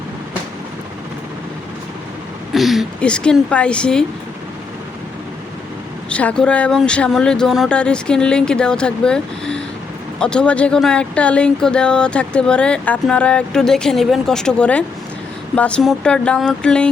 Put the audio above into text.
Skin পাইছি। Sakura এবং Shyamoli দোনোটার skin link দেওয়া থাকবে, অথবা যে কোনো একটা লিঙ্কও দেওয়া থাকতে পারে, আপনারা একটু দেখে নেবেন কষ্ট করে। বাসমোডটার ডাউনলোড লিঙ্ক।